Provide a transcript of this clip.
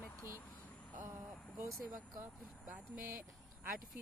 में थी गौ सेवक का, फिर बाद में।